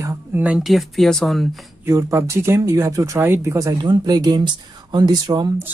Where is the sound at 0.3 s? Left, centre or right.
Right.